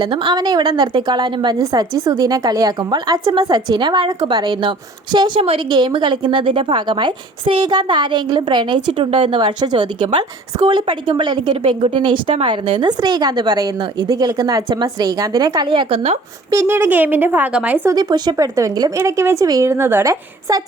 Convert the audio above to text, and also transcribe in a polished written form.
അവനെ ഇവിടെ നിർത്തിക്കൊള്ളാനും പറഞ്ഞ് സച്ചി സുധീനെ കളിയാക്കുമ്പോൾ അച്ചമ്മ സച്ചിനെ വഴക്ക് പറയുന്നു. ശേഷം ഒരു ഗെയിം കളിക്കുന്നതിന്റെ ഭാഗമായി ശ്രീകാന്ത് ആരെങ്കിലും പ്രണയിച്ചിട്ടുണ്ടോ എന്ന് വർഷ ചോദിക്കുമ്പോൾ സ്കൂളിൽ പഠിക്കുമ്പോൾ എനിക്കൊരു പെൺകുട്ടിനെ ഇഷ്ടമായിരുന്നു എന്ന് ശ്രീകാന്ത് പറയുന്നു. ഇത് കേൾക്കുന്ന അച്ചമ്മ ശ്രീകാന്തിനെ കളിയാക്കുന്നു. പിന്നീട് ഗെയിമിന്റെ ഭാഗമായി സുധി പുഷപ്പെടുത്തുമെങ്കിലും ഇടയ്ക്ക് വെച്ച് വീഴുന്നതോടെ സച്ചി